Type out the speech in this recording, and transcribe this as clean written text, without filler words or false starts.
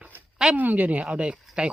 เต็มอยู่นี่ เอาได้ไต่